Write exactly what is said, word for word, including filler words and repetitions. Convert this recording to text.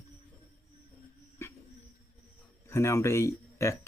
এখানে আমরা এই এক।